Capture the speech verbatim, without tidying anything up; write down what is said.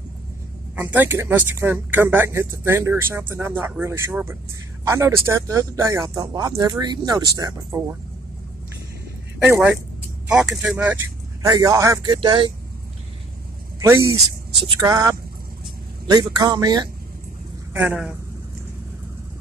I'm thinking it must have come, come back and hit the fender or something. I'm not really sure, but I noticed that the other day. I thought, well, I've never even noticed that before. Anyway, talking too much. Hey, y'all have a good day. Please subscribe, leave a comment, and, uh,